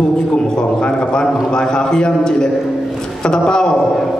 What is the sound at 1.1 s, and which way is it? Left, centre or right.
A man's voice, left.